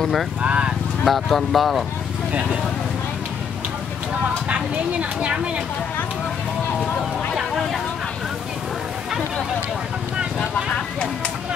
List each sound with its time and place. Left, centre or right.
0.0 s speech: centre
0.4 s speech: right
1.0 s speech: centre
5.2 s speech: right
7.3 s a sound: centre
10.5 s a sound: centre